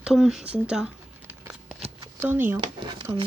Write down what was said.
돔 진짜 쩌네요. 돔.